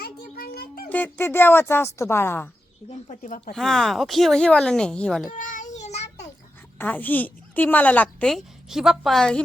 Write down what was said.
ते ते देवाचा असतो बाळा. गणपती बाप्पा. हा, ओके, ही वालं नाही, ही वालं. हा, ही ती मला लागते. ही बाप्पा ही.